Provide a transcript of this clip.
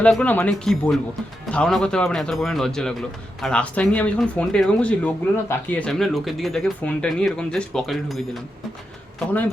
লাগলো না, মানে কি বলবো, ধারণা করতে পারবো না, এতটা পরিমাণে লজ্জা লাগলো। আর রাস্তায় নিয়ে আমি যখন ফোনটা এরকম করছি, লোকগুলো না তাকিয়ে আছে, আমি না লোকের দিকে দেখে ফোনটা নিয়ে এরকম জাস্ট পকেটে ঢুকিয়ে দিলাম। তখন আমি।